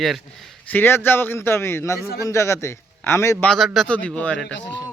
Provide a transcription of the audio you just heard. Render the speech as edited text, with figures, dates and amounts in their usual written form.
Serious যাবো কিন্তু আমি। নাজমুল কোন জায়গাতে? আমি বাজারটা তো দিব। আর এটা।